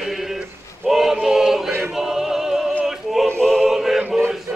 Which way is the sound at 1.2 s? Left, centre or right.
Centre.